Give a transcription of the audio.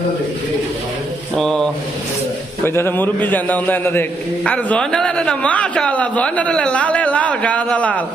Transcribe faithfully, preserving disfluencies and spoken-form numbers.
ও ওই দেখে মুরব্বী জান না না দেখ। আর জয়নাল না, মাশাআল্লাহ, জয়নাল লালে লাল, শাহজালাল।